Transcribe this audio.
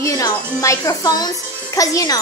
microphones, because,